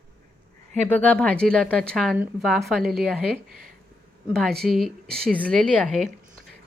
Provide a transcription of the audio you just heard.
हे बघा, भाजीला आता छान वाफ आलेली आहे, भाजी शिजलेली आहे.